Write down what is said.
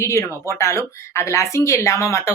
Video நம்ம போட்டாலும் அதுல அசிங்கம் இல்லாம மற்ற.